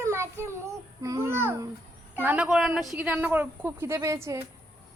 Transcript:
মাছের মুখ। রান্না করো, রান্না শিগগির রান্না করো, খুব খিদে পেয়েছে।